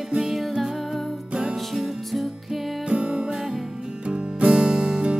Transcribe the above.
Me love, but you took it away.